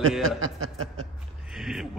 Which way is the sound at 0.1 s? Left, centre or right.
Centre.